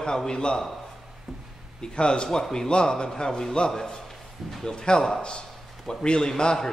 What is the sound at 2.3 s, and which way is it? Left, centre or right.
A man's voice, centre.